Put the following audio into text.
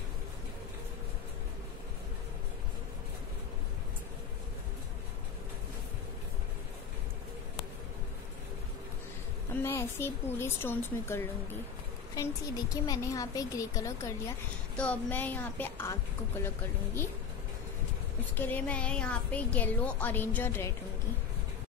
अब मैं ऐसे ही पूरे स्टोन्स में कर लूँगी। फ्रेंड्स ये देखिए मैंने यहाँ पे ग्रे कलर कर लिया। तो अब मैं यहाँ पे आग को कलर कर लूँगी। उसके लिए मैं यहाँ पे येलो, ऑरेंज और रेड लूँगी।